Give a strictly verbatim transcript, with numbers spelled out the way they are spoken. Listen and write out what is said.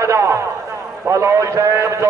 Baloch Sahib.